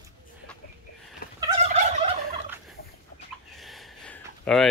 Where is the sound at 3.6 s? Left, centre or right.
Centre.